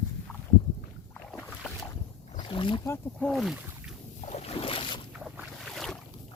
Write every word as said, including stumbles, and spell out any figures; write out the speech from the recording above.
สวยไหมคะทุกคน